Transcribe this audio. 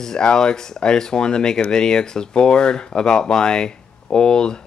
This is Alex. I just wanted to make a video because I was bored about my old